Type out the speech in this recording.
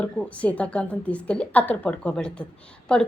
వరకు సీతాకాంతం తీసుకెళ్ళి అక్కడ పడుకోబెడుతుంది.